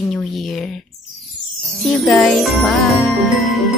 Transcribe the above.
New Year. See you guys. Bye!